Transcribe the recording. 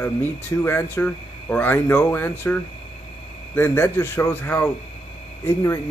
Me too answer or I know answer, then that just shows how ignorant.